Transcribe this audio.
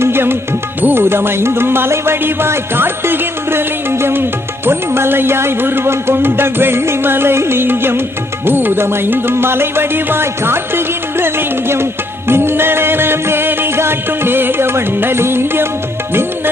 லிங்கம் பூதமைந்தும் மலை வடிவாய் காட்டுகின்ற லிங்கம் பொன்மலையாய் உருவம் கொண்ட வெள்ளிமலை லிங்கம் பூதமைந்தும் மலை வடிவாய் காட்டுகின்ற லிங்கம் மின்னலென மேனி காட்டும் மேக வண்ண லிங்கம். மின்ன.